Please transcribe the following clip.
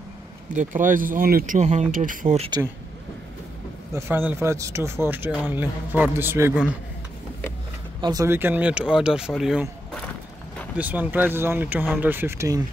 The price is only 240. The final price is 240 only for this wagon. Also we can make order for you. This one price is only 215.